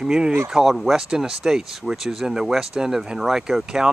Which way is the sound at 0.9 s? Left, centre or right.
Centre.